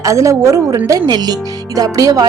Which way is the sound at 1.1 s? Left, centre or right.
Right.